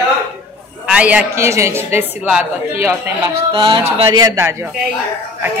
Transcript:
Aí aqui, gente, desse lado aqui, ó, tem bastante variedade, ó. Aqui.